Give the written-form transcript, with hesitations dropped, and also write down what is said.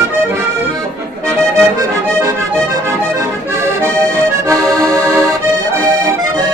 (no speech)